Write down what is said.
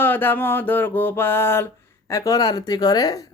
দামোদর গোপাল। এখন আরতি করে।